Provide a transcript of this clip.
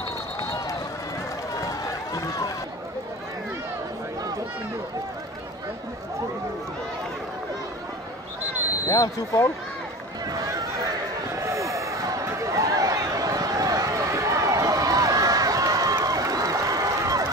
Yeah, I'm 2-4.